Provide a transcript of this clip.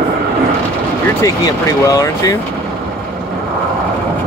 You're taking it pretty well, aren't you?